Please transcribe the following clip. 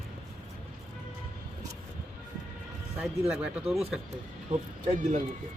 4 দিন লাগবে একটা তরমুজ কাটতে। 4 দিন লাগবে।